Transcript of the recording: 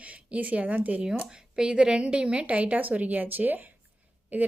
ஈஸியாக தான் தெரியும். இப்போ இது ரெண்டையுமே டைட்டாக சொருகியாச்சு. இது.